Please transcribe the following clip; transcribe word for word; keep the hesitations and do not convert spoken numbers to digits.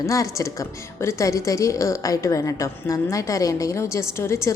ഒന്ന് അരച്ചെടുക്കാം. ഒരു തരി തരി ആയിട്ട് വേണം കേട്ടോ. നന്നായിട്ട് അരയണ്ടെങ്കിൽ ജസ്റ്റ് ഒരു ചെറിയ.